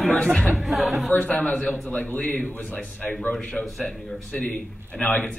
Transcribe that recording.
The first time I was able to like leave was like I wrote a show set in New York City, and now I get to